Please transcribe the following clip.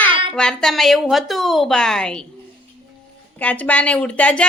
વાર્તામાં એવું હતું ભાઈ, કાચબાને ઉડતા.